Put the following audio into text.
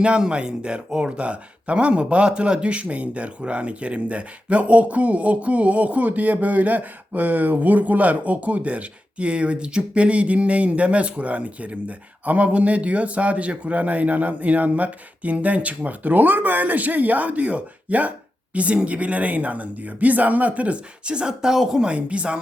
İnanmayın der orada. Tamam mı? Batıla düşmeyin der Kur'an-ı Kerim'de. Ve oku, oku, oku diye böyle vurgular, oku der. Diye cübbeliyi dinleyin demez Kur'an-ı Kerim'de. Ama bu ne diyor? Sadece Kur'an'a inanmak dinden çıkmaktır. Olur mu öyle şey ya diyor. Ya bizim gibilere inanın diyor. Biz anlatırız. Siz hatta okumayın. Biz